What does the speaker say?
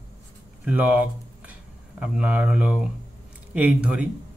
Log আপনার হলো 8 ধরি।